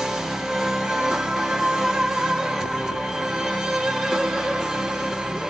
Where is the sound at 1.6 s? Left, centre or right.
Centre.